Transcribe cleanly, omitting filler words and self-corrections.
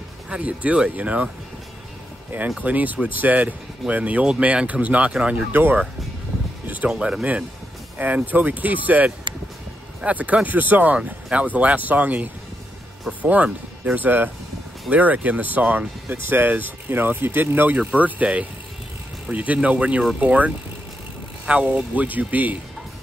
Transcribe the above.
How do you do it, you know? And Clint Eastwood said, when the old man comes knocking on your door, you just don't let him in. And Toby Keith said, that's a country song. That was the last song he performed. There's a lyric in the song that says, you know, if you didn't know your birthday or you didn't know when you were born, how old would you be?